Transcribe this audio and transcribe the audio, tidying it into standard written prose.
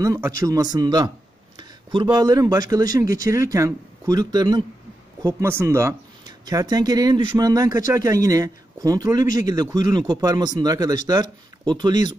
Açılmasında, kurbağaların başkalaşım geçirirken kuyruklarının kopmasında, kertenkelenin düşmanından kaçarken yine kontrollü bir şekilde kuyruğunu koparmasında arkadaşlar otoliz.